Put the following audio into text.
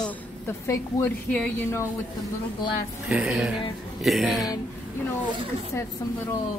The fake wood here, you know, with the little glass container. Yeah. And, you know, we could set some little